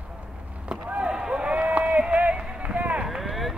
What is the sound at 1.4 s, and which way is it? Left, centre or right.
Run, right.